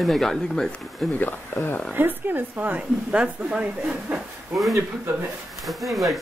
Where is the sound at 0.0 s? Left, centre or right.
Centre.